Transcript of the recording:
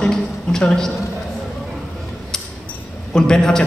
Unterrichten. Und Ben hat ja